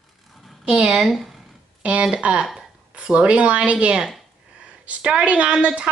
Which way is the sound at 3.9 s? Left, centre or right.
Centre.